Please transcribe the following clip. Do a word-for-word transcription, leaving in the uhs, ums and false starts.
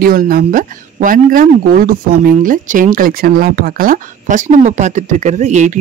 வீடியோவில் நம்ம one gram gold ஃபார்மிங்கில் chain கலெக்ஷன்லாம் பார்க்கலாம். ஃபர்ஸ்ட் நம்ம பார்த்துட்டு இருக்கிறது எயிட்டி.